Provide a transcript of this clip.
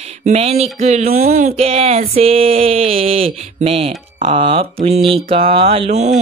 मैं निकलूं कैसे, मैं आप निकालूं।